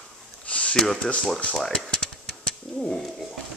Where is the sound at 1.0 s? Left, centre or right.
Left.